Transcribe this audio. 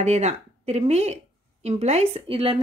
அதே தான் திரும்பி இம்ப்ளைஸ் இதுலேருந்து.